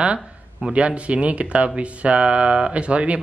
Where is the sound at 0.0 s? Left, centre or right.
Centre.